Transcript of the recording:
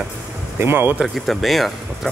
Tem uma outra aqui também, ó. Outra